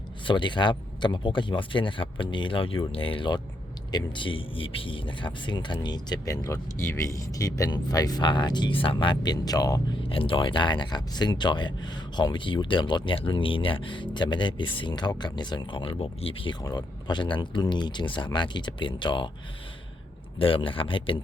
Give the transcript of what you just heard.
สวัสดีครับ กลับมาพบกับหิมออกซิเจนนะครับ วันนี้เราอยู่ในรถ MG EP นะครับ ซึ่งคันนี้จะเป็นรถ EV ที่เป็นไฟฟ้าที่สามารถเปลี่ยนจอ Android ได้นะครับ ซึ่งจอของวิทยุเดิมรถเนี่ยรุ่นนี้เนี่ยจะไม่ได้ไป sync เข้ากับในส่วนของระบบ EP ของรถ เพราะฉะนั้นรุ่นนี้จึงสามารถที่จะเปลี่ยนจอ เดิมนะครับให้เป็น